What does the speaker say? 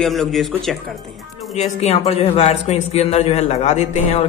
हम लोग जो इसको चेक करते हैं। हम लोग जो इसके यहाँ पर जो है वायर्स को इसके अंदर जो है लगा देते हैं और।